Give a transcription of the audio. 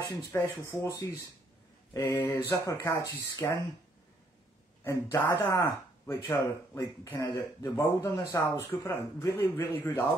Special Forces, Zipper Catches Skin, and Dada, which are like kind of the wilderness Alice Cooper. Really, really good album.